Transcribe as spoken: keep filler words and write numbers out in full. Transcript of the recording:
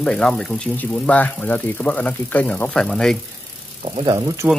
bảy năm bảy không chín chín bốn ba. Ngoài ra thì các bác ấn đăng ký kênh ở góc phải màn hình, cộng với cả nút chuông.